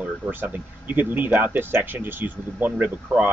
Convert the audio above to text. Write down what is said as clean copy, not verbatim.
or something, you could leave out this section, just use one rib across.